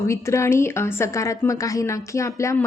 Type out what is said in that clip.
पवित्र आणि सकारात्मक आहे ना की आपल्या.